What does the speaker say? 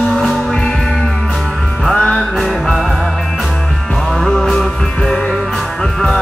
Ride me high, tomorrow today, but